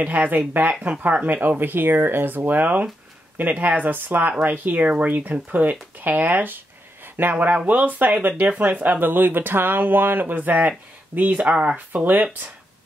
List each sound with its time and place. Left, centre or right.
0.0 s speech: right